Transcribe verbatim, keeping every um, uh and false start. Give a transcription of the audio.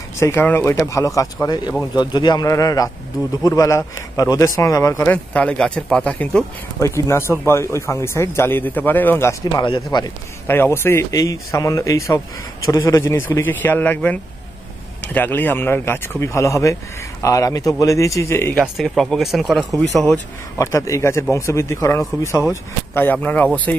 সেই কারণে ওইটা ভালো কাজ করে। এবং যদি আপনারা রাত দুপুরবেলা বা রোদের সময় ব্যবহার করেন তাহলে গাছের পাতা কিন্তু ওই কীটনাশক বা ওই ফাঙ্গিসাইড জ্বালিয়ে দিতে পারে এবং গাছটি মারা যেতে পারে। তাই অবশ্যই এই সামান্য এই সব ছোটো ছোটো জিনিসগুলিকে খেয়াল রাখবেন, রাখলেই আপনার গাছ খুবই ভালো হবে। আর আমি তো বলে দিয়েছি যে এই গাছ থেকে প্রপোগেশন করা খুবই সহজ, অর্থাৎ এই গাছের বংশবৃদ্ধি করানো খুবই সহজ। তাই আপনারা অবশ্যই।